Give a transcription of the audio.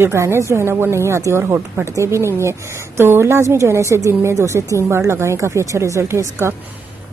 जो ड्राइनेस जो है ना वो नहीं आती और होंठ फटते भी नहीं है। तो लाजमी जो है ना इसे दिन में 2 से 3 बार लगाएं, काफ़ी अच्छा रिजल्ट है इसका।